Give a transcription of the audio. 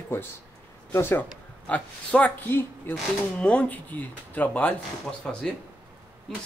Coisa. Então assim, ó, só aqui eu tenho um monte de trabalhos que eu posso fazer.